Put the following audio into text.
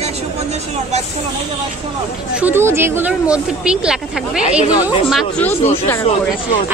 শুধু যেগুলোর মধ্যে পিঙ্ক লেখা থাকবে এগুলো মাত্র 200 টাকা করে।